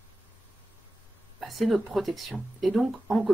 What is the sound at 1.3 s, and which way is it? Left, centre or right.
Speech, centre.